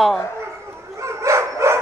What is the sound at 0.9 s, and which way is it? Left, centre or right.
Dog, right.